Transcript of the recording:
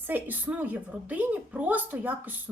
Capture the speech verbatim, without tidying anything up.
Це існує в родині просто як існує.